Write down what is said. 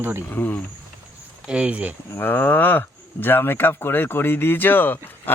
এই যে। ও, যা মেকআপ করে করিয়ে দিয়েছো।